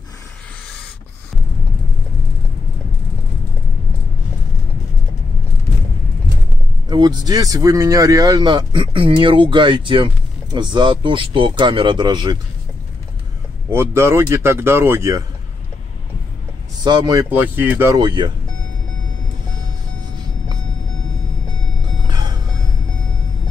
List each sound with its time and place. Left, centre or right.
6.9 s speech: centre
13.7 s speech: centre
16.8 s speech: centre
22.0 s vehicle: centre